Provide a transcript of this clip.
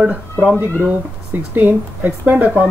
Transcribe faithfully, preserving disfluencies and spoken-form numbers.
From the group. Sixteenth, expand a.